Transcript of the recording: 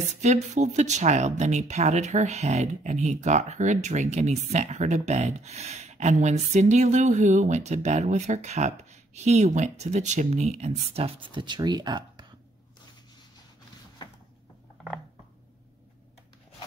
Fib fooled the child, then he patted her head, and he got her a drink, and he sent her to bed. And when Cindy Lou Who went to bed with her cup, he went to the chimney and stuffed the tree up.